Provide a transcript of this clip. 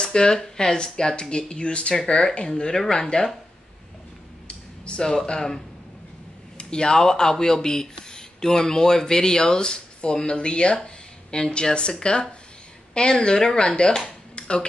Jessica has got to get used to her and little Rhonda. So, y'all, I will be doing more videos for Maleah and Jessica and little Rhonda.